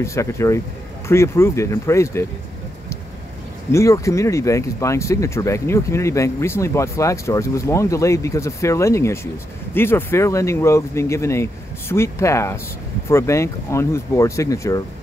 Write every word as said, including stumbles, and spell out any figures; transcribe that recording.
Secretary pre-approved it and praised it. New York Community Bank is buying Signature Bank. New York Community Bank recently bought Flagstar's. It was long delayed because of fair lending issues. These are fair lending rogues being given a sweet pass for a bank on whose board, Signature,